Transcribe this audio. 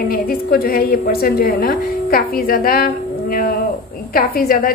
है, जिसको जो है ये पर्सन जो है ना काफ़ी ज़्यादा।